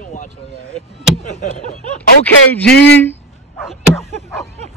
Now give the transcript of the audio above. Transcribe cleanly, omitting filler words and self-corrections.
Okay, G.